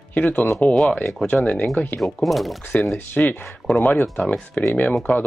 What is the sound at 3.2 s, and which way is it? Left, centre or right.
Speech, centre.